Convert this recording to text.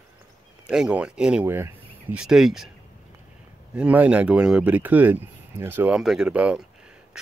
They ain't going anywhere. These stakes, it might not go anywhere, but it could. And so I'm thinking about